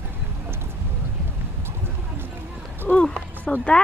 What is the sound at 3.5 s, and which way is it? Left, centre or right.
Speech, left.